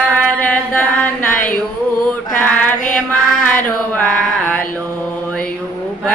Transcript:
ઉઠાવે મારો વાલો.